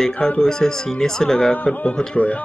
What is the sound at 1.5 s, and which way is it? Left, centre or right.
Speech, left.